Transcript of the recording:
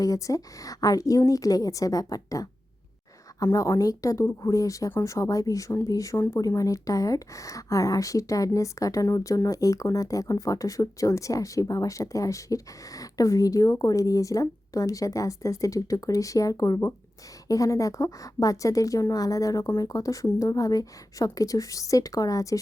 লেগেছে আর ইউনিক লেগেছে ব্যাপারটা। আমরা অনেকটা দূর ঘুরে এসে এখন সবাই ভীষণ ভীষণ পরিমাণে টায়ার্ড। আর আরশির টায়ার্ডনেস কাটানোর জন্য এই কোনাতে এখন ফটোশ্যুট চলছে। আরশির বাবার সাথে আরশির একটা ভিডিও করে দিয়েছিলাম, তোমাদের সাথে আস্তে আস্তে টুকটুক করে শেয়ার করব। এখানে দেখো বাচ্চাদের জন্য আলাদা রকমের কত সুন্দরভাবে সব কিছু সেট করা আছে।